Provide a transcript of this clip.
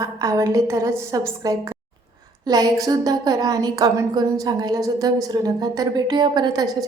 आवडले तरच सबस्क्राईब करा, लाईकसुद्धा करा आणि कमेंट करून सांगायलासुद्धा विसरू नका. तर भेटूया परत अशाच.